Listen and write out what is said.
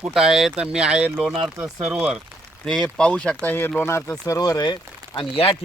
कुठं आहे? तर मी आहे लोणारचं सरोवर. ते हे पाहू शकता, हे लोणारचं सरोवर आहे आणि या.